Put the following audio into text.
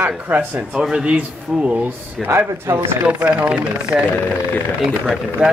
Not crescent. However, these fools. I have a telescope at home. Okay. Incorrect information.